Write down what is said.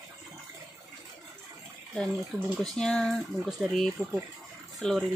Dan itu bungkusnya, bungkus dari pupuk slurry.